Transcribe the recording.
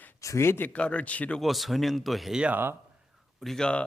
죄의 대가를 치르고 선행도 해야 우리가